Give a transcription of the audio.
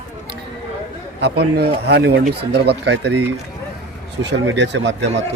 आपण हा निवडणूक संदर्भात काहीतरी सोशल मीडियाच्या माध्यमातून.